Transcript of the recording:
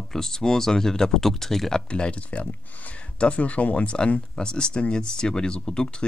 Plus 2 soll mit Hilfe der Produktregel abgeleitet werden. Dafür schauen wir uns an, was ist denn jetzt hier bei dieser Produktregel.